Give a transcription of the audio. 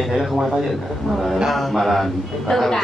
Thế là không ai phát hiện cả mà là cả hai.